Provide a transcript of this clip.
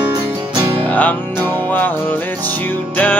I know I let you down.